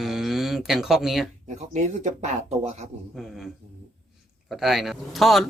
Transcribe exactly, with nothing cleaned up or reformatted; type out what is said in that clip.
อืมอย่างคอกนี้อะ อย่างคอกนี้รู้สึกจะแปดตัวครับผม อืม ก็ได้นะ ท่อ